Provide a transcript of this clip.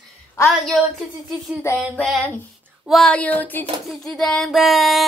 我要切切切切掟掟，我要切切切切掟掟。